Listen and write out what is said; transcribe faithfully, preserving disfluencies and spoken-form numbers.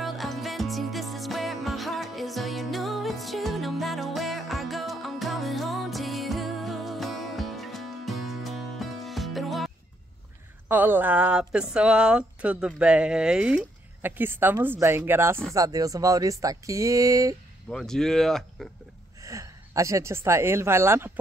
I've been to, this is where my heart is. Oh, you know it's true. No matter where I go, I'm coming home to you. Been walking. Olá, pessoal, tudo bem? Aqui estamos bem, graças a Deus. O Maurício está aqui. Bom dia. A gente está, ele vai lá na